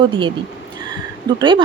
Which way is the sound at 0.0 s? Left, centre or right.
Right.